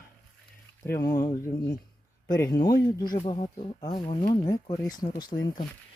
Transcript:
Прямо перегною дуже багато, а воно не корисно рослинкам.